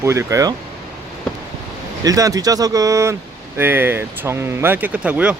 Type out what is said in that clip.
보여드릴까요? 일단 뒷좌석은 네, 정말 깨끗하고요.